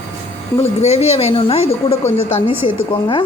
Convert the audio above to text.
உங்களுக்கு கிரேவியாக வேணும்னா இது கூட கொஞ்சம் தண்ணி சேர்த்துக்கோங்க.